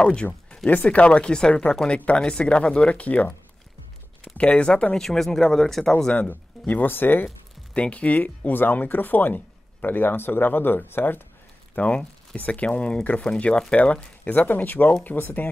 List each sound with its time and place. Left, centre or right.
0.0 s speech: left
4.4 s speech: left
4.9 s speech: centre
6.1 s speech: left
7.7 s speech: left
11.7 s speech: left
14.2 s speech: left